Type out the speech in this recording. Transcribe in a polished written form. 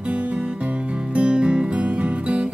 (no speech)